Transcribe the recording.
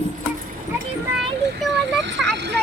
अरे मायली तो।